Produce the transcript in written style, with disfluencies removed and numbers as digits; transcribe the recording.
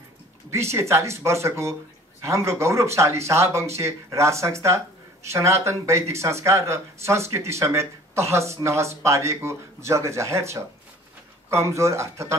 240 वर्षको हाम्रो गौरवशाली शाहवंशीय राजसंस्था, सनातन वैदिक संस्कार र संस्कृति समेत तहस नहस पारिएको जगजाहेर छ। कमजोर अर्थतन्त्र।